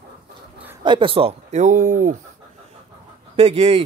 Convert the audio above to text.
Aí, pessoal, eu peguei.